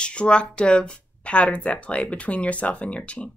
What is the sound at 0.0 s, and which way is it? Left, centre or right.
Speech, left.